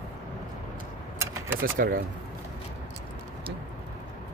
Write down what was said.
Ya está descargado. ¿Sí?